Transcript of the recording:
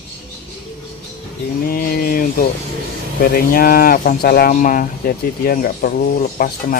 Ini untuk bearingnya Avanza lama, jadi dia nggak perlu lepas kena.